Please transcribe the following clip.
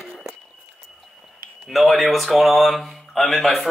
No idea what's going on. I'm in my first.